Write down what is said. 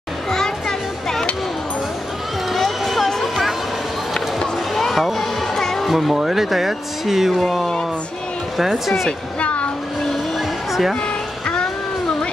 我就要俾妹妹，你吹。好，妹妹你第一次喎，第一次食，試下。啊，妹妹。